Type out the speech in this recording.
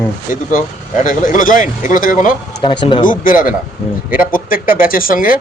এই দুটো অ্যাড হয়ে গেলো। এগুলো জয়েন্ট, এগুলো থেকে কোনো কানেকশন লুপ বেরাবে না। এটা প্রত্যেকটা ব্যাচের সঙ্গে।